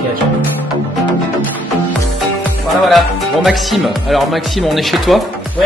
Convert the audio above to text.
Voilà. Bon Maxime, alors Maxime, on est chez toi. Ouais.